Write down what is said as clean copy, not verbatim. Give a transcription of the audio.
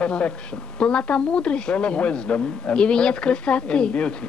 полнота мудрости и венец красоты.